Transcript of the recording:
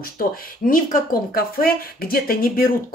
Что ни в каком кафе где-то не берут.